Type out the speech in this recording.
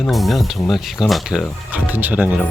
해놓으면 정말 기가 막혀요. 같은 차량이라고.